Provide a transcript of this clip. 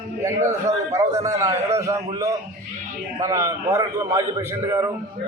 వెంకటేశ్వర స్వామి పర్వదిన నా వెంకటేశ్వర స్వామి గుడిలో మన గోరంట్ల మాజీ ప్రెసిడెంట్ గారు